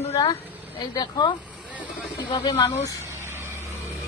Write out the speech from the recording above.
বন্ধুরা, এই দেখো কিভাবে মানুষ।